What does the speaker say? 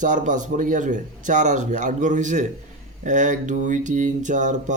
4 5, পরে কি আসবে? 4 আসবে। 8 ঘর হয়েছে, 1 2 3 4 5।